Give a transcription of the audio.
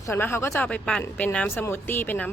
ส่วนมากเขาก็จะเอาไปปั่นเป็นน้ำสมูทตี้เป็นน้ำ